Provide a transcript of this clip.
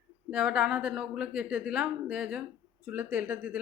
দিয়ে আবার ডান হাতের নখগুলো কেটে দিলাম, দিয়ে যে চুলের তেলটা দিয়ে দিলাম।